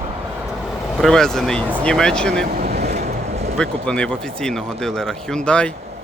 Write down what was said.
Привезений з Німеччини, викуплений в офіційного дилера Hyundai.